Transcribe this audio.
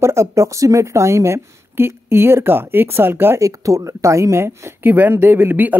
पर approximate time है कि ईयर का, एक साल का एक टाइम है कि when they will be.